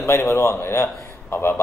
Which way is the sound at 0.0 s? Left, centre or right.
Left.